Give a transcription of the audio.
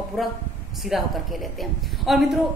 पूरा सीधा होकर के लेते हैं। और मित्रों,